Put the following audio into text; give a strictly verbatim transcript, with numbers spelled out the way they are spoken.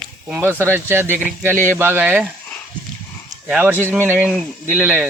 कुंभार सराच्या देखरेखीखाली हे बाग आहे. ह्या वर्षीच मी नवीन दिलेलं आहे.